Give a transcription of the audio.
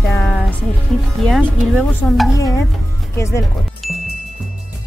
Egipcias y luego son 10, que es del coche.